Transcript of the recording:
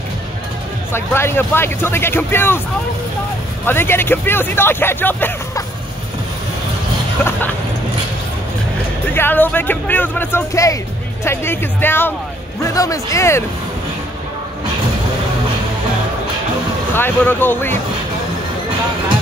It's like riding a bike until they get confused. Are they getting confused? You know I can't jump. They got a little bit confused, but it's okay. Technique is down, rhythm is in. High vertical leap.